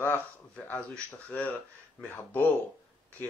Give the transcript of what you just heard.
ואז הוא השתחרר מהבור, כי